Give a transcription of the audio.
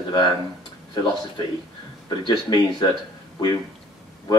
Philosophy, but it just means that we